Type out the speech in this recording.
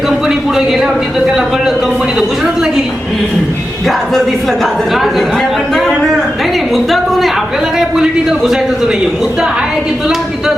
Company पुढे गेल्यावर तिथं त्याला कळलं, कंपनी तर गुजरातला गेली. गाजर दिसलं, गाजर. गाजर. पण गेला ना. नाही, मुद्दा तो नाही. आपल्याला काय पॉलिटिकल घुसायचंच नाहीये. मुद्दा हा आहे की तुला तिथं.